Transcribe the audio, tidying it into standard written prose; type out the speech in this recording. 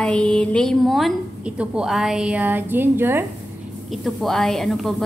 Ay lemon, ito po ay ginger, ito po ay ano pa ba?